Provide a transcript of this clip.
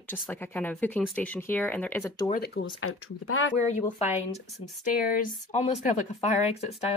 Just like a kind of cooking station here, and there is a door that goes out to the back where you will find some stairs, almost kind of like a fire exit style.